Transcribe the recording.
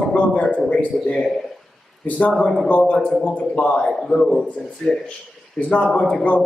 To go there to raise the dead. He's not going to go there to multiply loaves and fish. He's not going to go